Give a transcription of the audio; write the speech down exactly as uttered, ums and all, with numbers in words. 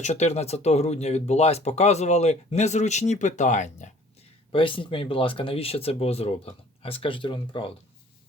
чотирнадцятого грудня відбулась, показували незручні питання. Поясніть мені, будь ласка, навіщо це було зроблено? А скажіть руни правду.